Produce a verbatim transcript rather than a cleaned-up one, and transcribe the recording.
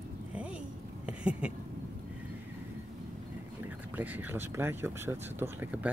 Hey. Ik leg het plexiglas plaatje op, zodat ze toch lekker bij.